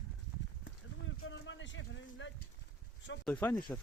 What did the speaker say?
Я думаю, то нормальний шифер, він, блядь, що Той файний шифер.